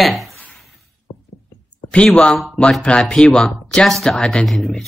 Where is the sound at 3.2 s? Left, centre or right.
Centre.